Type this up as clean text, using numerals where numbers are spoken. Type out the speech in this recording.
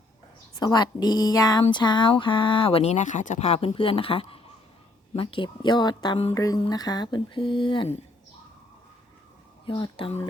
สวัสดียามเช้าค่ะ วันนี้นะคะจะพาเพื่อนๆนะคะ มาเก็บยอดตำลึงนะคะ เพื่อนๆ ยอดตำ